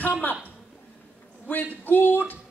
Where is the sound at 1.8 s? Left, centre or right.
Left.